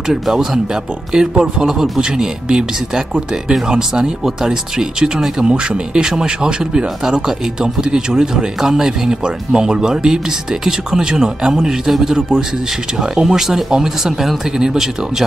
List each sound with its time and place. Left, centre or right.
0.1 s speech: centre